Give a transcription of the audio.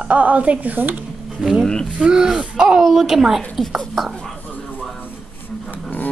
I'll take this one. Oh, look at my eco card.